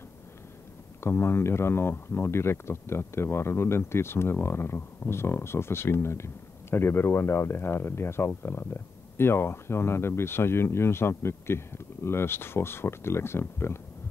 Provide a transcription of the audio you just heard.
Kan man göra något direkt åt det, att det varar då den tid som det varar och så försvinner det. Är de beroende av de här salterna? Det? Ja, när det blir så gynnsamt mycket löst fosfor till exempel.